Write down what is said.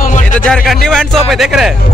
ये तो झारखंडी wine shop है, देख रहे हैं।